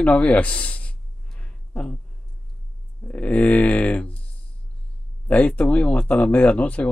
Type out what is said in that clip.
No había. Ahí estuvimos hasta la medianoche.